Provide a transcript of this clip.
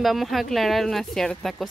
Vamos a aclarar una cierta cosa.